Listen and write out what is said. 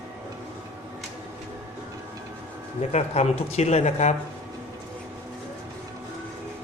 นี่ก็ทำทุกชิ้นเลยนะครับ